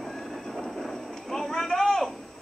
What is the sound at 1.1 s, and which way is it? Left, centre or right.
Clip-clop, centre.